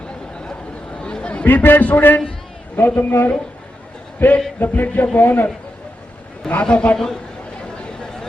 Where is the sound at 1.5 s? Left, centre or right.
Left.